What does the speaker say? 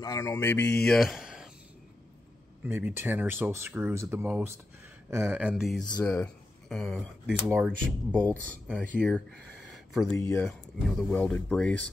I don't know, maybe 10 or so screws at the most, and these large bolts here for the you know, the welded brace.